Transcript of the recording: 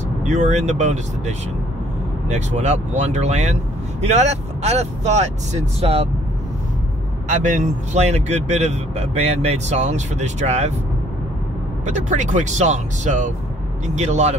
You are in the bonus edition. Next one up, Wonderland. You know, I'd have thought since I've been playing a good bit of Band-Maid songs for this drive, but they're pretty quick songs, so you can get a lot of